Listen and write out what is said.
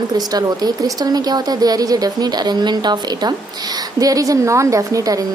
Crystal होते हैं। Crystal में क्या होता है, there is a definite arrangement of atom, there is a non definite.